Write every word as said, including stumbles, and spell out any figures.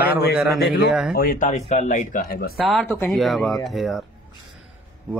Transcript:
तार वगैरह नहीं गया है। और ये तार इसका लाइट का है बस। तार तो कहीं क्या बात है यार।